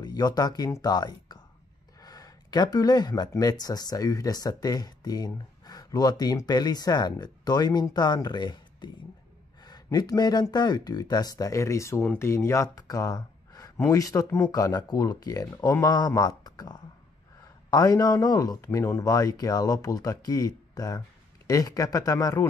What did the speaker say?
Jotakin taikaa. Käpylehmät metsässä yhdessä tehtiin, luotiin pelisäännöt toimintaan rehtiin. Nyt meidän täytyy tästä eri suuntiin jatkaa, muistot mukana kulkien omaa matkaa. Aina on ollut minun vaikea lopulta kiittää, ehkäpä tämä runo.